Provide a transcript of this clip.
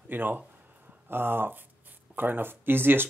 kind of easiest.